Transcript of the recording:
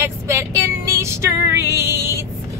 Expert in these streets.